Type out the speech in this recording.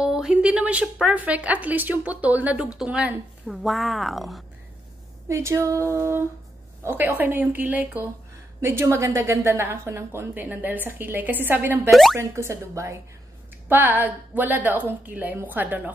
Hindi naman siya perfect. At least yung putol na dugtungan. Wow. Medyo okay-okay na yung kilay ko. Medyo maganda-ganda na ako ng konti na dahil sa kilay. Kasi sabi ng best friend ko sa Dubai, pag wala daw akong kilay, mukha daw.